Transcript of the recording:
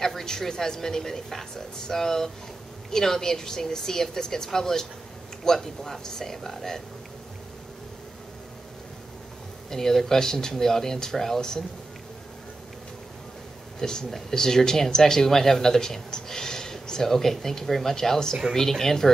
Every truth has many, many facets. So, you know, it'd be interesting to see if this gets published, what people have to say about it. Any other questions from the audience for Alison? This is your chance. Actually, we might have another chance. So, okay, thank you very much, Alison, for reading and for